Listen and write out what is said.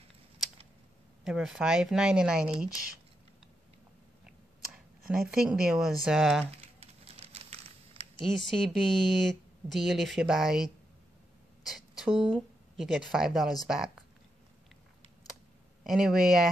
They were $5.99 each. And I think there was a ECB deal. If you buy two, you get $5 back. Anyway, I